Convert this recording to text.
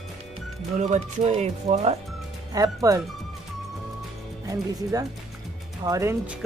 बोलो बच्चों, A for apple and this is a orange.